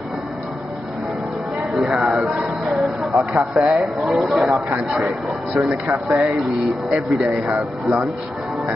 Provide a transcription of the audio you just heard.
We have our cafe and our pantry. So in the cafe we every day have lunch.